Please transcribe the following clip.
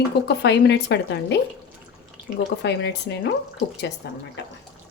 ఇంకొక 5 మినిట్స్ పెడతా అండి. ఇంకొక 5 మినిట్స్ నేను కుక్ చేస్తాను అనమాట.